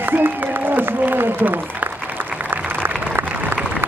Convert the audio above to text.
Sing the national anthem.